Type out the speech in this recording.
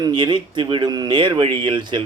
இனித்துவிடும் நேர்வழியில்.